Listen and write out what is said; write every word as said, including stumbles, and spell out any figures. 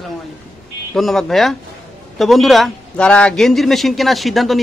ধন্যবাদ ভাইয়া। তো বন্ধুরা, যারা গেঞ্জির মেশিন কেনার সিদ্ধান্ত।